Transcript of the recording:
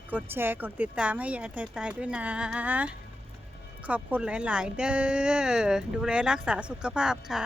กดแชร์กดติดตามให้ยายไทยตายด้วยนะ ขอบคุณหลาย ๆ เด้อ ดูแลรักษาสุขภาพค่ะ